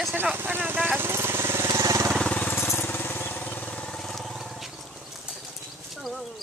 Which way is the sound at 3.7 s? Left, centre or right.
Centre.